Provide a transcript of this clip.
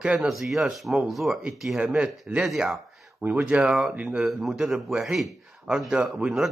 كان زياش موضوع اتهامات لاذعة، وين وجه للمدرب وحيد رد.